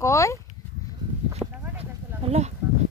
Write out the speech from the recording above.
Koy? Hala.